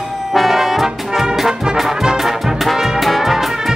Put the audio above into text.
(no speech)